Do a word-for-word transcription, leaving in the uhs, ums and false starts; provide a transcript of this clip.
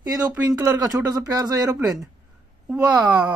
ये दो pink colour का छोटा सा प्यारा सा एरोप्लेन, वाह।